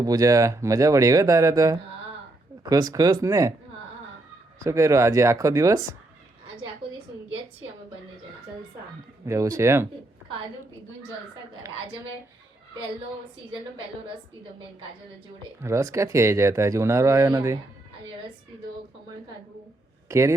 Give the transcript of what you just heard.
પૂજા, મજા પડી હવે તારે તો? હા. ખુશ ખુશ ને? હા. શું કર્યું આજે આખો દિવસ? આજે આખો દિવસ ઊંઘ્યા જ છીએ અમે બંને જણા. જલસા. એવું છે એમ? ખાધું પીધું ને જલસા કરે. આજે મેં પહેલો સીઝનનો પહેલો રસ પીધો મેં કાજલ જોડે. રસ ક્યાંથી આવી જાય? હજી ઉનાળો આવ્યો નથી. આજે રસ પીધો, ખમણ ખાધું. કેરી.